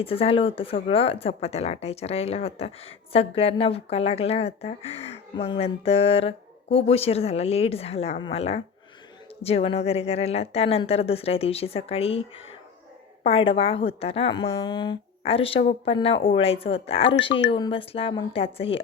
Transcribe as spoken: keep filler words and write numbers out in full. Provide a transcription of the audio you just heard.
तिचं झालं होतं सगळं, चपात्या लाटायच्या राहिल्या होत्या. सगळ्यांना भुका लागला होता. मग नंतर खूप उशीर झाला, लेट झाला आम्हाला जेवण वगैरे करायला. त्यानंतर दुसऱ्या दिवशी सकाळी पाडवा होता ना, मग आरुषच्या पप्पांना ओवाळायचं होतं. आरुषी येऊन बसला, मग त्याचंही.